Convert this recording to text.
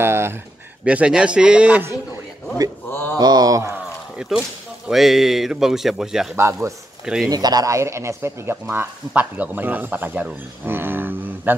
Biasanya sih oh, itu, weh, itu bagus ya bos ya. Ya, bagus. Kering. Ini kadar air NSP 3,4 3,5 patah jarum. Nah, dan